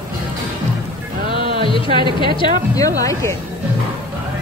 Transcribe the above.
Oh, you try the ketchup? You'll like it.